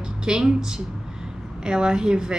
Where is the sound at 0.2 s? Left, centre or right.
Centre.